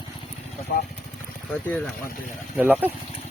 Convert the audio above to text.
Ito pa. Pwede lang, konti na lang. Lalaki.